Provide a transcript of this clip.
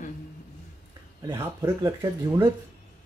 आणि हा फरक लक्षात घेऊनच.